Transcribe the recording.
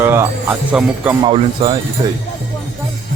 आजचा मुक्काम माऊलींचा इथे आहे.